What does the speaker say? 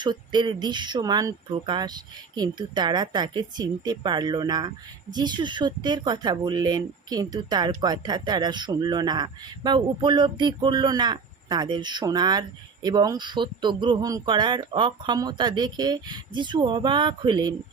সত্যের দৃশ্যমান প্রকাশ, কিন্তু তারা তাকে চিনতে পারল না। যিশু সত্যের কথা বললেন, কিন্তু তার কথা তারা শুনল না বা উপলব্ধি করল না। তাদের শোনার এবং সত্য গ্রহণ করার অক্ষমতা দেখে যিশু অবাক হলেন।